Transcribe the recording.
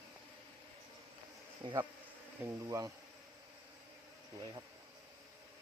นี่ครับหนึ่งดวง สวยครับ